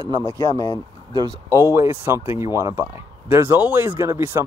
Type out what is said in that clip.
And I'm like, yeah, man, there's always something you want to buy. There's always going to be something.